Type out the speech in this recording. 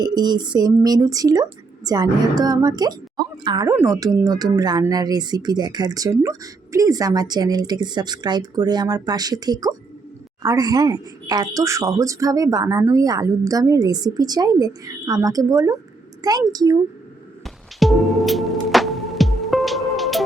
এই same menu ছিল? জানিও তো আমাকে। এবং আরও নতুন নতুন রান্নার রেসিপি দেখার জন্য প্লিজ আমার চ্যানেলটাকে সাবস্ক্রাইব করে আমার পাশে থেকো। আর হ্যাঁ, এত সহজভাবে বানানো এই আলুর দমের রেসিপি চাইলে আমাকে বলো। Thank you.